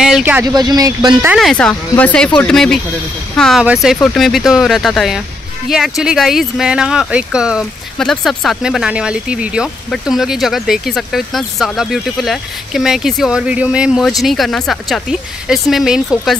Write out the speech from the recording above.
महल के आजू बाजू में एक बनता है ना ऐसा, वसई फोर्ट में भी। हाँ, वसई फोर्ट में भी तो रहता था ये। एक्चुअली गाइज मैं ना एक मतलब सब साथ में बनाने वाली थी वीडियो, बट तुम लोग ये जगह देख ही सकते हो, इतना ज़्यादा ब्यूटीफुल है कि मैं किसी और वीडियो में मर्ज नहीं करना चाहती। इसमें मेन फोकस।